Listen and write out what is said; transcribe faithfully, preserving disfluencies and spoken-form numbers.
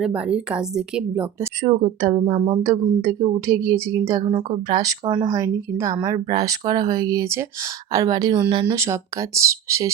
বাড়ির কাজ দেখিয়ে ব্লগটা শুরু করতে হবে। মাম্মাম তো ঘুম থেকে উঠে গিয়েছে, কিন্তু এখন ওকে ব্রাশ করানো হয়নি, কিন্তু আমার ব্রাশ করা হয়ে গিয়েছে আর বাড়ির অন্যান্য সব কাজ শেষ।